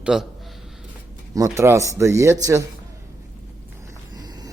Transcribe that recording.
Та матрас дається.